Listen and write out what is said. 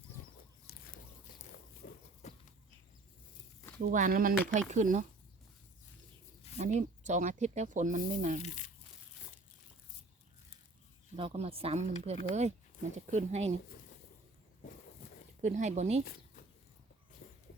ดูวานแล้วมันไม่ค่อยขึ้นเนาะ อันนี้2 อาทิตย์แล้วฝนมันไม่มา เราก็มาซ้ำเพื่อนๆเอ้ย มันจะขึ้นให้นี่ ขึ้นให้บนนี้